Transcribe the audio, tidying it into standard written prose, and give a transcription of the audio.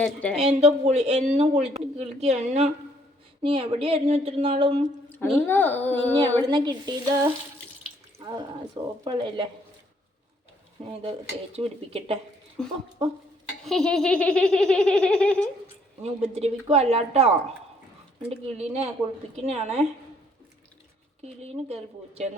എന്തോ കുളി എന്നും കുളി കിളിക്ക് എണ്ണ. നീ എവിടെയായിരുന്നു ഇത്ര നാളും? നിന്നെ എവിടുന്ന കിട്ടിയത്? സോപ്പല്ലേ. ഞാൻ ഇത് തേച്ച് പിടിപ്പിക്കട്ടെ. ഓ ഓ, നീ ഉപദ്രവിക്കുവല്ലാട്ടോ. എന്റെ കിളീനെ കുളിപ്പിക്കണാണേ. കിളീനെ കയറി പൂച്ചേന്ന്.